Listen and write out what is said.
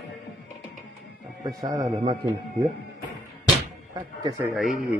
Están pesadas las máquinas, mira. Sáquese de ahí.